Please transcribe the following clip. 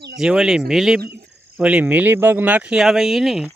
જે ઓલી મિલીબગ માખી આવે એ નહીં.